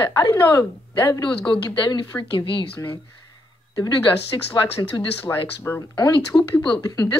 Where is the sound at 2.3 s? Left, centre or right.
Left.